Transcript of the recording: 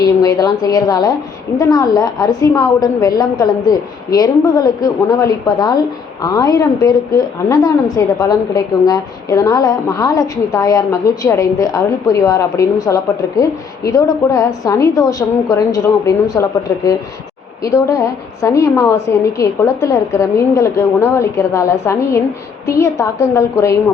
இவங்க இதெல்லாம் செய்கிறதால இந்த நாளில் அரிசி மாவுடன் வெல்லம் கலந்து எறும்புகளுக்கு உணவளிப்பதால் 1000 பேருக்கு அன்னதானம் செய்த பலன் கிடைக்குங்க. இதனால் மகாலட்சுமி தாயார் மகிழ்ச்சி அடைந்து அருள் புரிவார் அப்படின்னு சொல்லப்பட்டிருக்கு. இதோட கூட சனி தோஷமும் குறைஞ்சிடும் அப்படின்னு சொல்லப்பட்டிருக்கு. இதோட சனி அமாவாசை அன்னைக்கு குளத்தில் இருக்கிற மீன்களுக்கு உணவளிக்கிறதால சனியின் தீய தாக்கங்கள் குறையும்.